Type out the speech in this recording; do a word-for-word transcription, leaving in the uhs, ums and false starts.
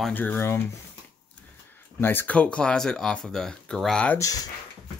Laundry room. Nice coat closet off of the garage.